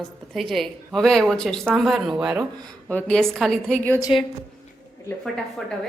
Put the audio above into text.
મસ્ત થઈ જાય. હવે આવ્યો છે સાંભારનો વારો. હવે ગેસ ખાલી થઈ ગયો છે, એટલે ફટાફટ હવે.